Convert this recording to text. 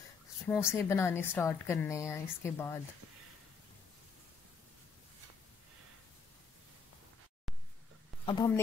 समोसे बनाने स्टार्ट करने हैं इसके बाद। अब हमने।